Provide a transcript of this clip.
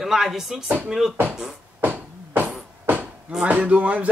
Mais de 5 em 5 minutos. Não, mas dentro do ônibus.